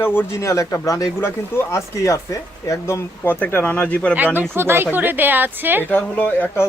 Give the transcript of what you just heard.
Original একটা brand, এগুলা কিন্তু আজকেই আসছে একদম প্রত্যেকটা রানার জিপার ব্র্যান্ডিং খোদাই করে দেয়া আছে। এটা হলো একটা।